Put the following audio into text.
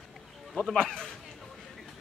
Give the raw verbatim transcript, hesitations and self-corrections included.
รถน้ำมัน